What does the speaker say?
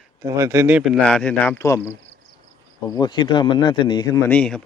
แต่ว่าที่นี่เป็นนาที่น้ำท่วม ผมก็คิดว่ามันน่าจะหนีขึ้นมานี่ครับ